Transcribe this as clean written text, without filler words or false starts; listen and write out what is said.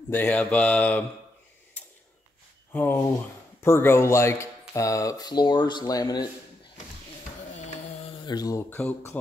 They have pergo-like floors, laminate. There's a little coat